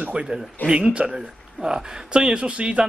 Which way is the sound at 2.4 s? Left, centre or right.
Right.